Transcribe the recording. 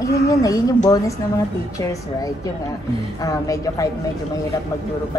Yun yung bonus ng mga teachers, right? Yung medyo kahit medyo mahirap magturo pa.